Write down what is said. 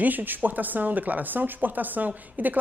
Registro de exportação, declaração de exportação e declaração.